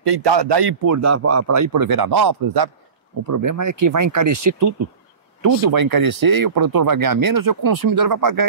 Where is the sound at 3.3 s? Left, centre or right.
Right.